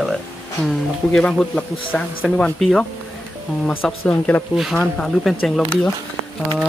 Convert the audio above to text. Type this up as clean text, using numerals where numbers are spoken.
Lapu ke bang ahut lapu sang sitame vanpi jo. Masap sung ke lapu han alu pen chenglok di jo.